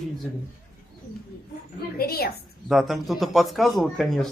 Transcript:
Видели? Крест. Да, там кто-то подсказывал, конечно.